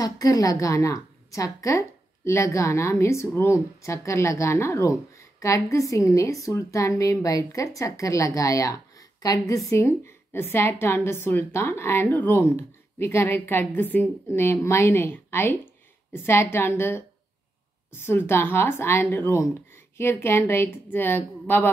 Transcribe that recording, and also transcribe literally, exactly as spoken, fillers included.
चक्कर लगाना. चक्कर लगाना means roam. चक्कर लगाना, roam. Khadg Singh ने सुल्तान में बैठकर चक्कर लगाया. Khadg Singh sat on the Sultan and roamed. We can write Khadg Singh ने मैंने, I sat on the Sultan horse and roamed. Here can write uh, Baba.